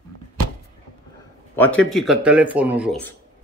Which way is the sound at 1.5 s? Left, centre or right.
Centre.